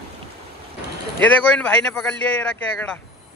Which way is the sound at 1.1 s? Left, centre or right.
Centre.